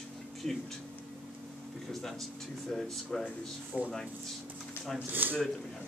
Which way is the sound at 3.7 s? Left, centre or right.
Right.